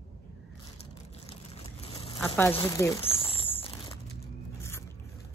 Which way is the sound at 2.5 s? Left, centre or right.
Centre.